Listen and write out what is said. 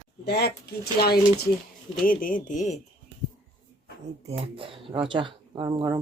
দেখ কি চা এনেছি, দে দে দে। এই দেখ রচা গরম গরম।